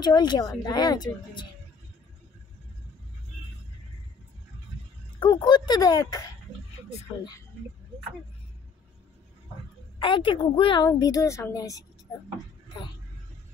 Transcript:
চলছে, চলছে। কুকুর তো দেখ সামনে, আর একটা কুকুর আমার ভিতরে সামনে আসে তাই।